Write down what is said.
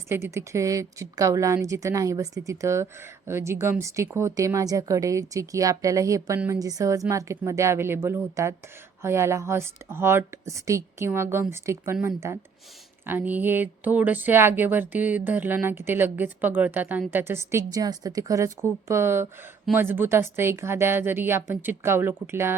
तिथे खिळे चिटकावलं आणि जिथं नाही बसले तिथं जी गमस्टिक होते माझ्याकडे, जे की आपल्याला हे पण म्हणजे सहज मार्केटमध्ये अवेलेबल होतात. याला हॉट स्टिक किंवा गमस्टिक पण म्हणतात. आणि हे थोडेसे आगेवरती धरलं ना की ते लगेच पगळतात आणि त्याचं स्टिक जे असतं ते खरंच खूप मजबूत असतं. एखाद्या जरी आपण चिटकावलं कुठल्या.